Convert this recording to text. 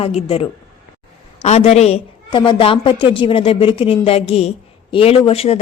ಆಗಿದ್ದರು. ಆದರೆ ತಮ್ಮ ದಾಂಪತ್ಯ ಜೀವನದ ಬಿರುಕಿನಿಂದಾಗಿ 7 ವರ್ಷದ.